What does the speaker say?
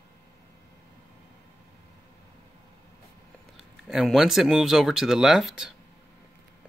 And once it moves over to the left,